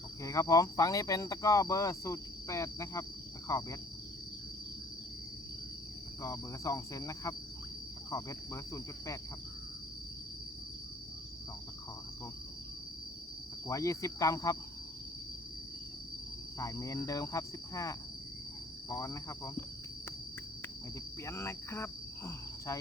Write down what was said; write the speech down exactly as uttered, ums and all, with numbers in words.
โอเคครับผมฝั่งนี้เป็นตะกร้อเบอร์ศูนย์จุดแปดนะครับ ตะขอเบ็ด ตะกร้อเบอร์สองเซนนะครับ ตะขอเบ็ดเบอร์ศูนย์จุดแปดครับ สองตะขอครับผม ตะกั่วยี่สิบกรัมครับ สายเมนเดิมครับสิบห้า ปอนด์นะครับผม ไม่ได้เปลี่ยนนะครับ ใช้